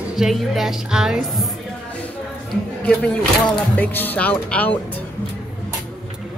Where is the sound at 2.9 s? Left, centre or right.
Centre.